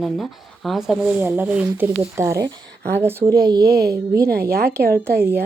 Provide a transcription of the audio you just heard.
ಆ ಸಮಯದಲ್ಲಿ ಎಲ್ಲರೂ ಹಿಂತಿರುಗುತ್ತಾರೆ. ಆಗ ಸೂರ್ಯ, ಏ ವೀಣಾ, ಯಾಕೆ ಅಳ್ತಾ ಇದೀಯಾ?